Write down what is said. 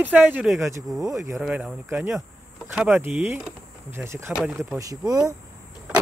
사이즈로 해가지고 여러 가지 나오니까요. 카바디, 사실 카바디도 보시고.